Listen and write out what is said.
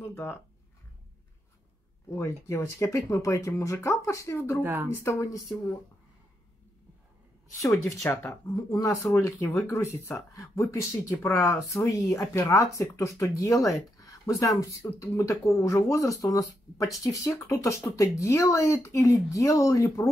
Ну да. Ой, девочки, опять мы по этим мужикам пошли вдруг, ни с того ни с сего. Все, девчата, у нас ролик не выгрузится. Вы пишите про свои операции, кто что делает. Мы знаем, мы такого уже возраста, у нас почти все кто-то что-то делает или делал, или